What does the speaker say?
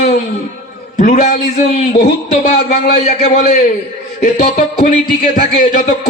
Pluralism, বহুত্ববাদ বাংলায় যাকে বলে, এ ততক্ষণই টিকে থাকে যতক্ষণ।